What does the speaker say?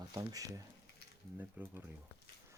А там ще не приварив.